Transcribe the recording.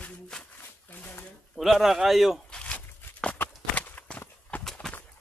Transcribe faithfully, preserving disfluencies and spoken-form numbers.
Wala ra kayo.